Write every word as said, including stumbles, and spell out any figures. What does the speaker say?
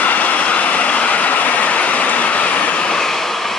(no speech)